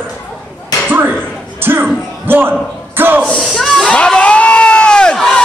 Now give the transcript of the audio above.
3, 2, 1, go! Come on!